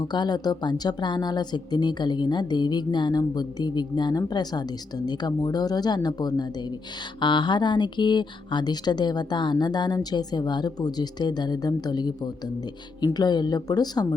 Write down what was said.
ముఖాలతో పంచప్రాణాల శక్తిని కలిగిన దేవి జ్ఞానం, బుద్ధి, విజ్ఞానం ప్రసాదిస్తుంది. ఇక మూడో రోజు అన్నపూర్ణాదేవి. ఆహారానికి అధిష్ట దేవత. అన్నదానం చేసేవారు పూజిస్తే దరిద్రం తొలగిపోతుంది. ఇంట్లో ఎల్లప్పుడూ సమృద్ధి.